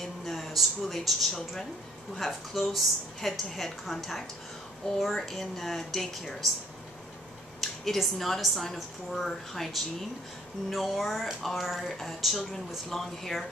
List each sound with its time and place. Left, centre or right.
0.0 s a sound: centre
1.4 s a woman's voice: centre
7.6 s a woman's voice: centre